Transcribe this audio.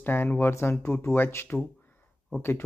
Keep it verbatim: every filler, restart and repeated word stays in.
ten version two two H two. Okay,